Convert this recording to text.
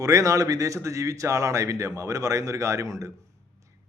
കുറേ നാൾ വിദേശത്ത് ജീവിച്ച ആളാണ് ഐവിന്റെ അമ്മ. അവർ പറയുന്നൊരു കാര്യമുണ്ട്.